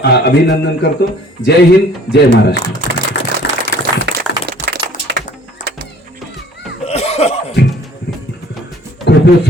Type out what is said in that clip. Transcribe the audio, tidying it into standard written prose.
अभिनंदन करतो. जय हिंद, जय महाराष्ट्र. खूपच.